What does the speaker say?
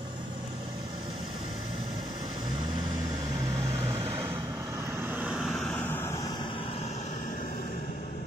(no speech)